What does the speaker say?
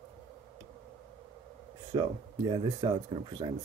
So, yeah, this is how it's going to present.